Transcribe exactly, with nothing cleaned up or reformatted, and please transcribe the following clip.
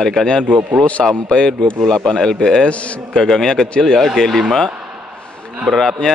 Tarikannya dua puluh sampai dua puluh delapan L B S, gagangnya kecil ya, G lima. Beratnya